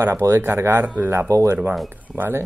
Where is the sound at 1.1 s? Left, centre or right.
Right.